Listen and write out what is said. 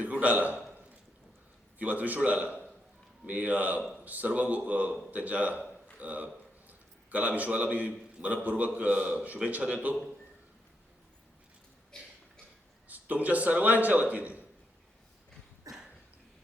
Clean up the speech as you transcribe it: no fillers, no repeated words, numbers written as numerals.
त्रिकुटाला किंवा त्रिशूळाला मी सर्व त्यांच्या कलाविश्वाला मी मनपूर्वक शुभेच्छा देतो. तुमच्या सर्वांच्या वतीने.